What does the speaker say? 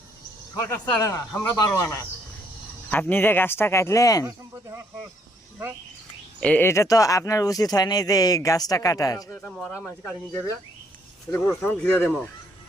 সরকার চায় না, আমরা 12 আনা। আপনি যে গাছটা কাটলেন, সম্পত্তি আমার খরচ, হ্যাঁ? এটা তো আপনার উচিত হয়নি যে এই গাছটা কাটার। এটা মরা মানুষ কাটি নিয়ে যাবে, এটা গোরস্থান ঘিরে দেবো।